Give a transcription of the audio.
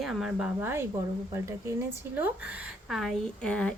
আমার বাবা এই বড় গোপালটাকে এনেছিল।